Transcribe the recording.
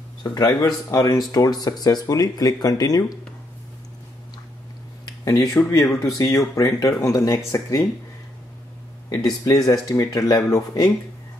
So drivers are installed successfully. Click continue. And you should be able to see your printer on the next screen. It displays estimated level of ink.